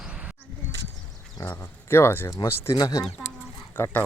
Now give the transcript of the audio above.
હા, કેવા છે? મસ્તીના છે ને? કાંટા.